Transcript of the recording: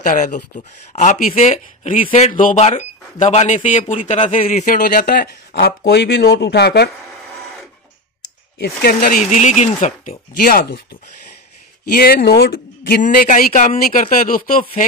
रहा है दोस्तों। आप इसे रीसेट दो बार दबाने से ये पूरी तरह से रीसेट हो जाता है। आप कोई भी नोट उठाकर इसके अंदर इजीली गिन सकते हो। जी हाँ दोस्तों, ये नोट गिनने का ही काम नहीं करता है दोस्तों,